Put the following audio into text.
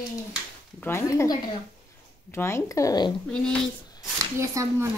Drawing कर रहा हूँ। ड्राइंग कर रहे हो? मैंने ये सब बना।